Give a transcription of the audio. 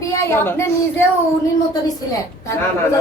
আপনি নিজেও উনির মতনই ছিলেন। না না।